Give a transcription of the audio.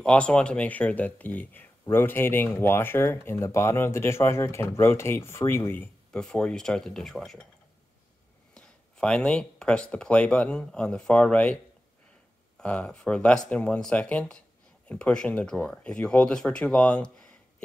You also want to make sure that the rotating washer in the bottom of the dishwasher can rotate freely before you start the dishwasher. Finally, press the play button on the far right for less than 1 second and push in the drawer. If you hold this for too long,